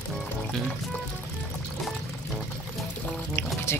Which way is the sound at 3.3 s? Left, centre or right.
Left.